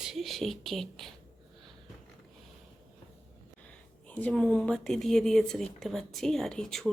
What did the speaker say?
সেই কেক। এই যে মোমবাতি দিয়ে দিয়েছে দেখতে পাচ্ছি, আর এই ছুরি।